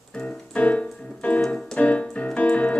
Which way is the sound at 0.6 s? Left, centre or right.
Left.